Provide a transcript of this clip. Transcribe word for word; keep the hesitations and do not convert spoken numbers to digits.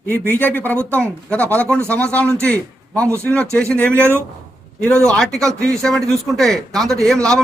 ఈ బీజేపీ ప్రభుత్వం గత పదకొండు సంవత్సరాల నుంచి మా ముస్లింలకు చేసింది ఏమి లేదు. ఈరోజు article three seventy చూసుకుంటే దాంతో ఏం లాభం?